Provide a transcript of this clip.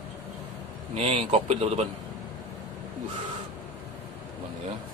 Ini kokpit teman-teman. Teman ya.